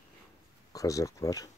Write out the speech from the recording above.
Kazaklar.